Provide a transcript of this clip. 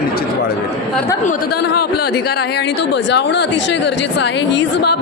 निश्चित वाढवेल. अर्थात मतदान हा आपला अधिकार आहे आणि तो बजावणं अतिशय गरजेचं आहे. हीच बाब.